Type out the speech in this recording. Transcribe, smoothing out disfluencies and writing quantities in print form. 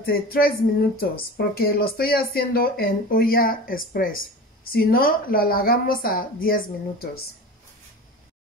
3 minutos porque lo estoy haciendo en olla express. Si no, lo alargamos a 10 minutos.